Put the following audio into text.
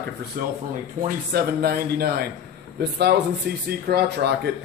For sale for only $27.99. This 1000cc crotch rocket